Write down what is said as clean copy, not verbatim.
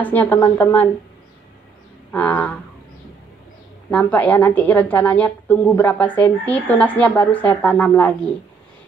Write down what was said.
Teman-teman. Nah, nampak ya, nanti rencananya tunggu berapa senti tunasnya baru saya tanam lagi.